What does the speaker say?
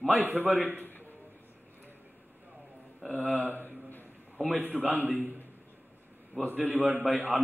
My favorite homage to Gandhi was delivered by